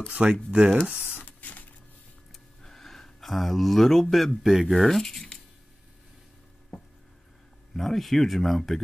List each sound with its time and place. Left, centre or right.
0.1 s speech: right
1.0 s a sound: left
2.6 s speech: centre
7.7 s speech: centre